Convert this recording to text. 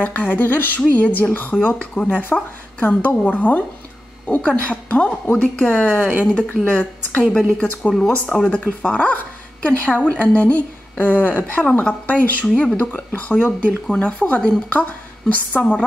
هذه غير شوية ديال الخيوط الكنافه كندورهم وكنحطهم، وديك يعني داك التقيبه اللي كتكون الوسط اولا داك الفراغ كنحاول انني بحال نغطيه شوية بدوك الخيوط ديال الكنافه، وغادي نبقى مستمرة.